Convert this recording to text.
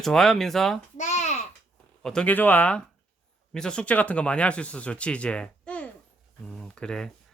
좋아요, 민서? 네. 어떤 게 좋아? 민서 숙제 같은 거 많이 할 수 있어서 좋지, 이제. 응. 그래.